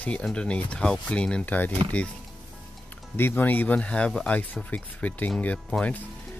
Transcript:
See underneath how clean and tidy it is. These one even have isofix fitting points.